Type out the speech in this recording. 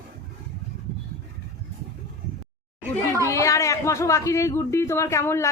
গুড্ডি বিয়ে আর এক মাসও বাকি নেই। গুড্ডি, তোমার কেমন?